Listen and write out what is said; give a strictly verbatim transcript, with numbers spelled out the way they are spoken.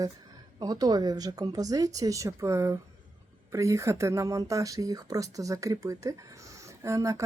Готові вже композиції, щоб приїхати на монтаж і їх просто закріпити на